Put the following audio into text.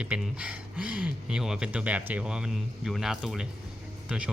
จะเป็น นี่ผมมาเป็นตัวแบบเจเพราะว่ามันอยู่หน้าตู้เลย ตัวโชว์